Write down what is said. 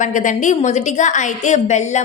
కదండి. మొదటిగా అయితే బెల్లం.